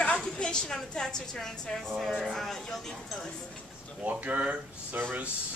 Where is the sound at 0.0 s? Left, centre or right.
Centre.